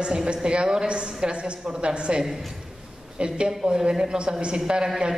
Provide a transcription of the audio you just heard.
E investigadores, gracias por darse el tiempo de venirnos a visitar aquí al